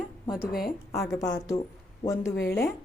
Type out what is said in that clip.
ಮದುವೆ ಆಗಬಾರ್ದು. ಒಂದು ವೇಳೆ.